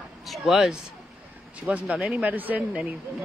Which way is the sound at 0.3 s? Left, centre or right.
Centre.